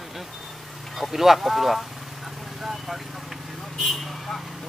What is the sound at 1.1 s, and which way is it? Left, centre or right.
Speech, centre.